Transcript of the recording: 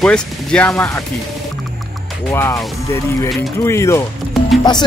Pues llama aquí. Wow, delivery incluido.